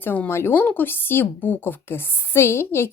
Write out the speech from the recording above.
Цьому малюнку всі буковки С, які